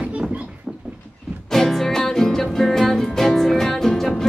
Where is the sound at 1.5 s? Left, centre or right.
Centre.